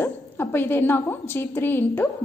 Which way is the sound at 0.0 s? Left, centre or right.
Left.